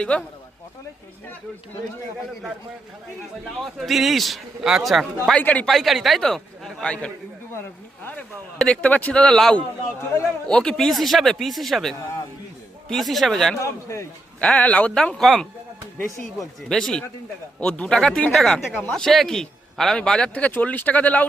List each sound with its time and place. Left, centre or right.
0.0 s speech: centre
3.6 s speech: centre
5.4 s speech: centre
5.6 s speech: centre
6.8 s speech: centre
8.5 s speech: centre
13.6 s a man's voice: left
14.4 s speech: centre
16.6 s speech: centre
18.7 s speech: centre
18.9 s speech: centre